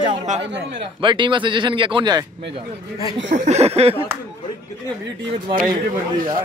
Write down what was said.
भाई टीम का सजेशन किया, कौन जाए? मैं जाऊँ। कितनी अमीर टीम है तुम्हारी।